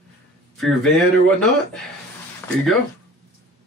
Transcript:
For your van or whatnot. Here you go.